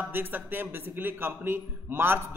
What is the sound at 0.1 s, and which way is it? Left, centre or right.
A man's voice, right.